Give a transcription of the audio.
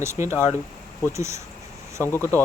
Minute. আর প্রচুর সংখ্যক একটা।